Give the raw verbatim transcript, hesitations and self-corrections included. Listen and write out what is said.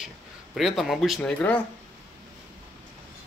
При этом обычная игра.